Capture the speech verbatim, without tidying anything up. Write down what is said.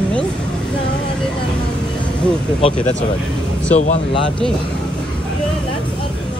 Milk? No, only normal milk. Okay, that's alright. So one latte. You want latte or?